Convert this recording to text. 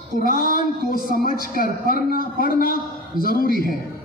कुरान को समझकर पढ़ना ज़रूरी है।